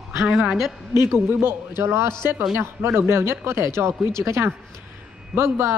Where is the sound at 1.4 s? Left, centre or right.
Right.